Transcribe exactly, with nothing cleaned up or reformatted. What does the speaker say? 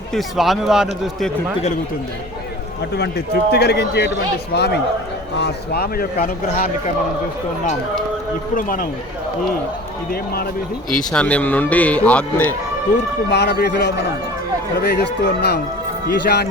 తృప్తి స్వామివారిని చూస్తే తృప్తి కలుగుతుంది. అటువంటి తృప్తి కలిగించేటువంటి స్వామి, ఆ స్వామి యొక్క అనుగ్రహాన్ని ఇక్కడ మనం చూస్తూ ఉన్నాం. ఇప్పుడు మనం ఈ ఇదేం మాడవీధి? ఈశాన్యం నుండి ఆగ్నేయ తూర్పు మాడవీధిలో మనం ప్రవేశిస్తూ ఉన్నాం. ఈశాన్య.